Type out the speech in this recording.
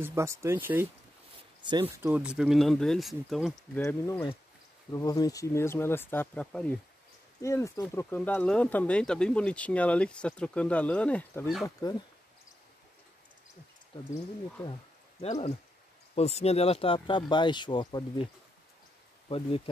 Bastante aí. Sempre estou desverminando eles, então verme não é. Provavelmente mesmo ela está para parir. E eles estão trocando a lã também, tá bem bonitinha ela ali que está trocando a lã, né? Tá bem bacana. Tá bem bonita ela. Né, Lana? A pancinha dela tá para baixo, ó, pode ver. Pode ver que